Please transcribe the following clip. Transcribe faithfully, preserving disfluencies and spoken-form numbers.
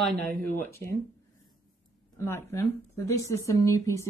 I know who are watching. I like them. So this is some new pieces.